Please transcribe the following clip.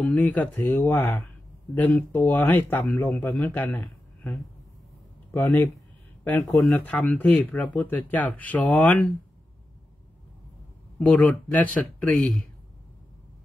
นี่ก็ถือว่าดึงตัวให้ต่ำลงไปเหมือนกันนะ ก็นี่เป็นคุณธรรมที่พระพุทธเจ้าสอน บุรุษและสตรี